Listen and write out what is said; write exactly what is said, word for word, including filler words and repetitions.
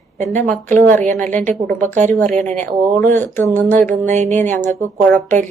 എന്റെ മക്കൾ പറയണം, അല്ല എന്റെ കുടുംബക്കാർ പറയണ, ഓള് തിന്നുന്ന ഇടുന്നതിന് ഞങ്ങൾക്ക് കുഴപ്പമില്ല.